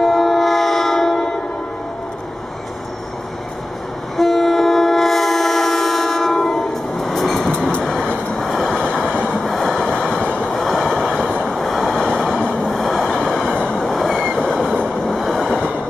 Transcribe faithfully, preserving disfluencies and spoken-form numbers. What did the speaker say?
(no speech)